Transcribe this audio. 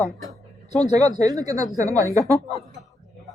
전 제가 제일 늦게 내도 되는 거 아닌가요?